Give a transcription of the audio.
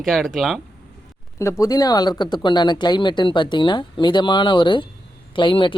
எடுக்கலாம். இந்த புதினா வளர்க்கறதுக்கு உண்டான கிளைமேட்டுன்னு பார்த்தீங்கன்னா மிதமான ஒரு கிளைமேட்டில்.